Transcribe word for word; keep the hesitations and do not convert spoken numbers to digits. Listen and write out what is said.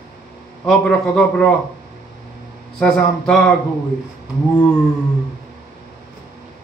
Abrakadabra, szezám tágulj!